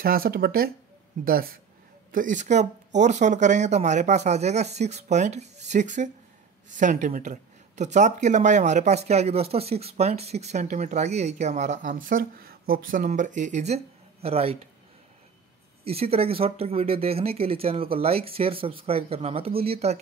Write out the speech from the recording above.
66/10। तो इसका और सोल्व करेंगे तो हमारे पास आ जाएगा 6.6 सेंटीमीटर। तो चाप की लंबाई हमारे पास क्या आ गई दोस्तों, 6.6 सेंटीमीटर आ गई। यही क्या हमारा answer, option number A is right. इसी तरह की short trick video देखने के लिए चैनल को like, share, subscribe करना मत भूलिए ताकि।